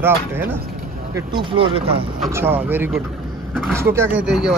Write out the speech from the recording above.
Raft है ना, ये 2 फ्लोर का है। अच्छा, वेरी गुड। इसको क्या कहते हैं ये?